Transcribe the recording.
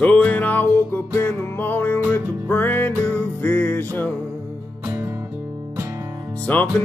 So when I woke up in the morning with a brand new vision, something.